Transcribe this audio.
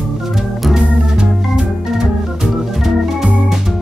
(no speech)